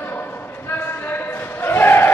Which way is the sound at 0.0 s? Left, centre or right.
Left.